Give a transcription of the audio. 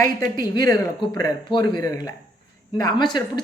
கை தட்டி வீரர்களை கூப்பிடுறார், போர் வீரர்களை. இந்த அமைச்சரை பிடிச்சி.